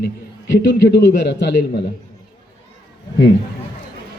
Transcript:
खेटून खेटून उभ्या राहा, चालेल मला.